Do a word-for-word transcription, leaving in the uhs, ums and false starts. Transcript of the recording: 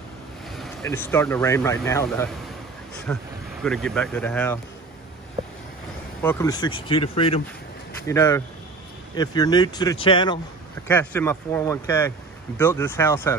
And it's starting to rain right now though. So I'm gonna get back to the house. Welcome to sixty-two to Freedom. You know, if you're new to the channel, I cashed in my four oh one k and built this house out.